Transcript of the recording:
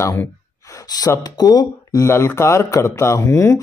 हूं, सबको ललकार करता हूं।